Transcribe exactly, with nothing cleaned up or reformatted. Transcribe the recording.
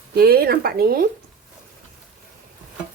Okey, nampak ni.